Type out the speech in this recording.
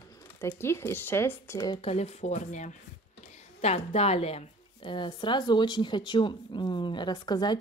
Таких и 6 Калифорния. Так, далее. Сразу очень хочу рассказать.